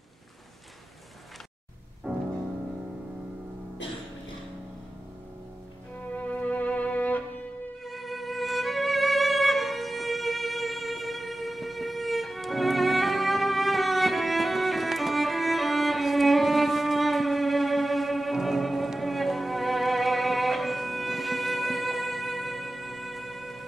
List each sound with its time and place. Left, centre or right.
2.1 s music: right
6.1 s music: left
7.8 s music: centre